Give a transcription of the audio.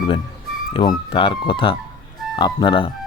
এবং তার কথা আপনারা।